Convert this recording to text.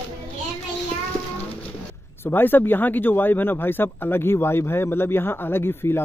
सो भाई साहब यहाँ की जो वाइब है ना भाई साहब अलग ही वाइब है, मतलब यहाँ अलग ही फील।